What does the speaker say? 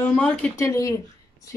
Market اللي.